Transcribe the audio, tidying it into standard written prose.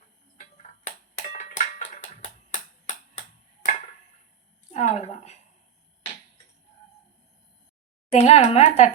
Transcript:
அவ்வளோதான். பார்த்தீங்களா, நம்ம.